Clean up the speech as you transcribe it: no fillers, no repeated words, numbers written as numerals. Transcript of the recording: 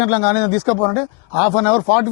గంటల కానీ తీసుకుపోవాలంటే half an hour 40.